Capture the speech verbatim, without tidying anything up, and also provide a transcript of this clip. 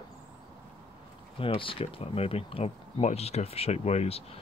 I think I'll skip that maybe. I might just go for shape waves.